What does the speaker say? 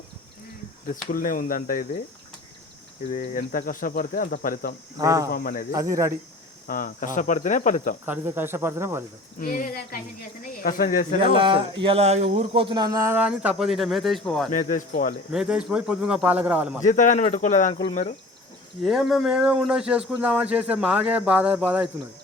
రిస్కులనే ఉందంట ఇది. ఇది ఎంత కష్టపడితే అంత ఫలితం డైరీ ఫామ్ అనేది. అది రెడీ. కష్టపడితేనే ఫలితం. కడితే కష్టపడితేనే ఫలితం. కష్టం చేస్తేనే. ఇలా ఊరుకోతున్నా కానీ తప్పదు, ఇంట మేతేసిపోవాలి. మేతేసిపోవాలి. మేతేసిపోయి పొద్దుగా పాలకు రావాలి మళ్ళీ. జీతగాన్ని పెట్టుకోలేదు అంకుల్ మీరు? ఏమేమి ఉండవు చేసుకుందామని చేస్తే మాకే బాధ బాధ అవుతున్నది.